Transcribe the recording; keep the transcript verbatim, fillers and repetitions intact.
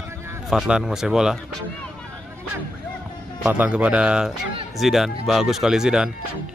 Fatlan menguasai bola. Fatlan kepada Zidan, bagus sekali Zidan.